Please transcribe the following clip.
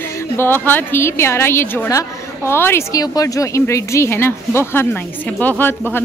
बहुत ही प्यारा ये जोड़ा और इसके ऊपर जो एम्ब्रॉयडरी है ना बहुत नाइस है, बहुत बहुत।